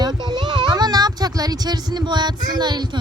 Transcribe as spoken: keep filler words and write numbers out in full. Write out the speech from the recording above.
Ama ne yapacaklar? İçerisini boyatsınlar ilk.